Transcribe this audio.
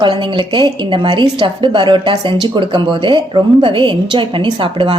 குழந்தைங்களுக்கு இந்த மாதிரி ஸ்டஃப்டு பரோட்டா செஞ்சு கொடுக்கும்போது ரொம்பவே என்ஜாய் பண்ணி சாப்பிடுவாங்க.